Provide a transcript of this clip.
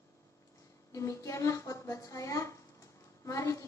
Demikianlah khotbah saya. Mari.